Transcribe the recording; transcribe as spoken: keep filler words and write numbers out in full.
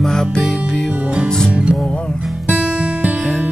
My baby once more. And